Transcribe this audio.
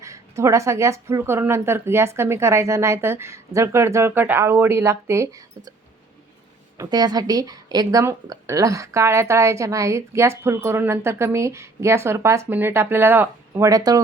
थोडासा गॅस फुल करून नंतर गॅस कमी करायचा, नाही तर जळकट जळकट आळूवडी लागते. त्यासाठी एकदम काळ्या तळायच्या नाहीत. गॅस फुल करून नंतर कमी गॅसवर 5 मिनिट आपल्याला वड्या तळून.